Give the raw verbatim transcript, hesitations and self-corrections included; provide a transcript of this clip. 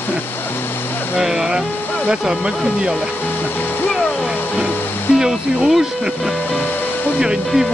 Ouais, là, là, ça va mal finir, là. Il est aussi rouge. On dirait une pivot.